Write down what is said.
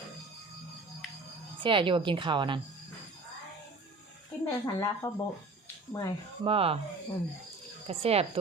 แซ่บอยู่บ่กินข้าวนั่น กินไปสั่นละเขาบ่เมื่อย บ่ ก็แซ่บ